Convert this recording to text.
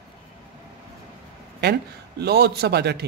And lots of other things.